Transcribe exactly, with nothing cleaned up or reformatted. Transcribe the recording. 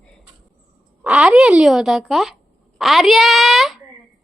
ಆರ್ಯ ಎಲ್ಲಿ ಹೋದಕ್ಕ? ಆರ್ಯ.